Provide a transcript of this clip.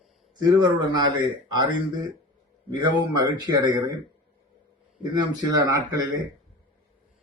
திருவருடனாலே அறிந்து மிகவும் மகிழ்ச்சி அடைகிறேன். இன்னும் சில நாட்களிலே.